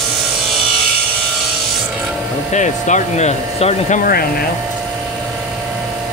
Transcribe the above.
Okay, it's starting to come around now.